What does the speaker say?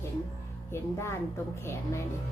เห็นด้านตรงแขนไหมเนี่ย